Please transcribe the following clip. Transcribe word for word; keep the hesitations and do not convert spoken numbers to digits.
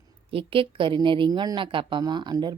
એક એક કરીને રીંગણના કાપામાં અંદર.